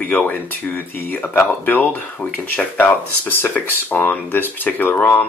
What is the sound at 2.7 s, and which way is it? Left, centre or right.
Speech, left.